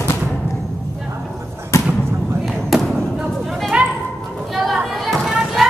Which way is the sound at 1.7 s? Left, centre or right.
Left.